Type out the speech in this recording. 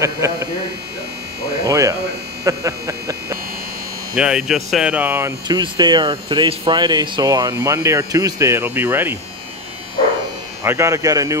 Oh yeah. Yeah, he just said on Tuesday, or today's Friday, so on Monday or Tuesday it'll be ready. I got to get a new